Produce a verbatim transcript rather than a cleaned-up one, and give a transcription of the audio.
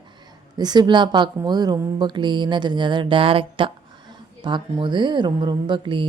விசிபிளாக பார்க்கும்போது ரொம்ப க்ளீனாக தெரிஞ்சது. அதாவது டேரெக்டாக பார்க்கும்போது ரொம்ப ரொம்ப க்ளீன்.